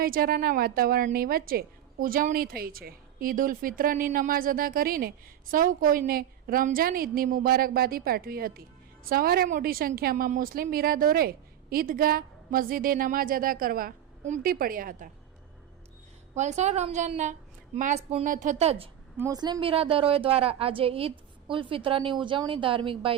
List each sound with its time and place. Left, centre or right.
0.0 s a woman's voice: right
16.3 s a woman's voice: right
19.1 s a woman's voice: centre